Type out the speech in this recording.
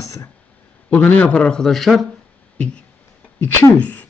O da ne yapar arkadaşlar? 200.